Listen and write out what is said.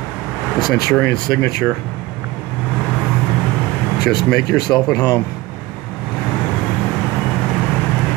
The Centurion signature. Just make yourself at home.